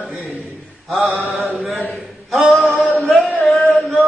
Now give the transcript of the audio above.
Hallelujah.